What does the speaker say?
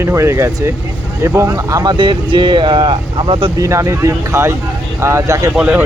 হয়ে গেছে। এবং আমাদের যে আমরা তো দিন আনি দিন খাই, যাকে বলে।